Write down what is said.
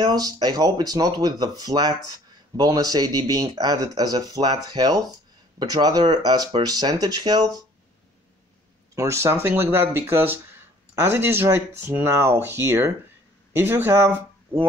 Else. I hope it's not with the flat bonus AD being added as a flat health, but rather as percentage health or something like that, because as it is right now here, if you have